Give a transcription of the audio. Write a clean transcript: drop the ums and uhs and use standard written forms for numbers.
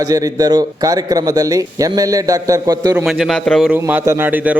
ಹಾಜರಿದ್ದರು. ಕಾರ್ಯಕ್ರಮದಲ್ಲಿ MLA doctor Kothur Manjunath ರವರು ಮಾತನಾಡಿದರು.